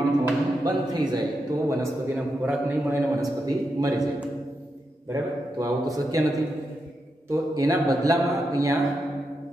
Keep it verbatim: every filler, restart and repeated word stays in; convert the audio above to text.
થવાનું બંધ થઈ જાય તો વનસ્પતિને ખોરાક નહીં મળે અને વનસ્પતિ મરી જાય, બરાબર? તો આવું તો શક્ય નથી. તો એના બદલામાં અહીંયા.